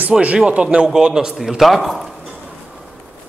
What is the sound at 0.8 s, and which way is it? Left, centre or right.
A man's voice, centre.